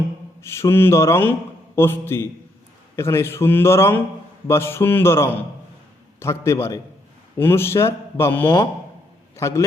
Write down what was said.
সুন্দরং অস্তি। এখানে সুন্দরং বা সুন্দরম থাকতে পারে, অনুস্বার বা ম থাকলে।